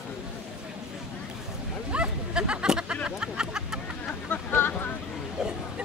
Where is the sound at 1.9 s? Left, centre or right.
Right.